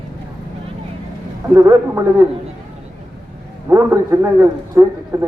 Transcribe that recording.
அந்த வேட்புமனுவில் 3 சின்னங்கள் சுயேட்சை சின்னங்கள்.